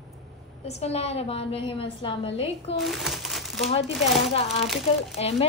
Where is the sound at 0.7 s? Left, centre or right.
Left.